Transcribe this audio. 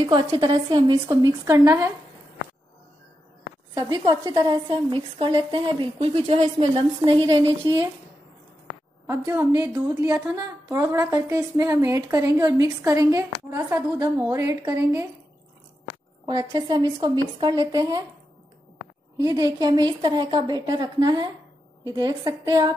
को अच्छी तरह से हमें इसको मिक्स करना है। सभी को अच्छी तरह से हम मिक्स कर लेते हैं, बिल्कुल भी जो है इसमें लम्स नहीं रहने चाहिए। अब जो हमने दूध लिया था ना, थोड़ा थोड़ा करके इसमें हम ऐड करेंगे और मिक्स करेंगे। थोड़ा सा दूध हम और ऐड करेंगे और अच्छे से हम इसको मिक्स कर लेते हैं। ये देखिए, हमें इस तरह का बैटर रखना है, ये देख सकते हैं आप।